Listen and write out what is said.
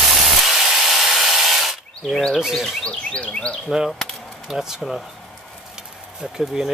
Yeah, this is put shit in that. No, that could be an